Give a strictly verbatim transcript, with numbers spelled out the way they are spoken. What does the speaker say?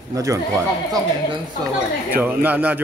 那就很快。重重点跟社会。就那那就。